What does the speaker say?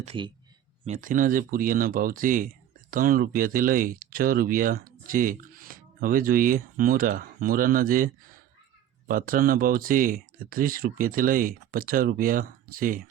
મેથીના જે પૂરિયાના ભાવ છે તે 3 રૂપિયાથી લઈ 6 રૂપિયા છે. હવે જોઈએ મોરા. મોરાના જે પાથરાના ભાવ છે તે 30 રૂપિયાથી લઈ 50 રૂપિયા છે.